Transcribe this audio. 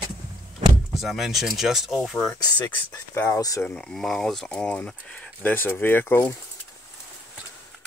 As I mentioned, just over 6,000 miles on this vehicle.